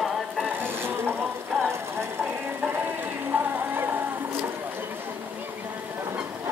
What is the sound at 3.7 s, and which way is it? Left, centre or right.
Music, right.